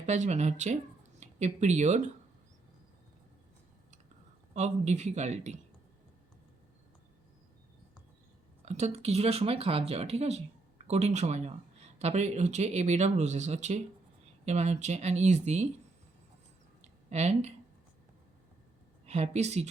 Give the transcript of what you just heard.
প্যাচ মানে হচ্ছে a period of difficulty, অর্থাৎ কিছুটা সময় খারাপ যাওয়া, ঠিক আছে, কঠিন সময় যাওয়া। তারপরে হচ্ছে এ bed of roses হচ্ছে, এর মানে হচ্ছে an easy and happy.